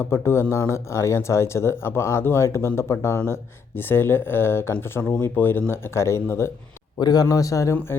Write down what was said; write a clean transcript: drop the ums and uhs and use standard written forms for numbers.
പ്പെട്ടു എന്നാണ് അറിയാൻ സാധിച്ചത്. അപ്പോൾ അതുമായിട്ട് ബന്ധപ്പെട്ടാണ് ജിസേൽ കൺഫെഷൻ റൂമിൽ പോയിരുന്ന് കരയുന്നത്. ഒരു കാരണവശാലും.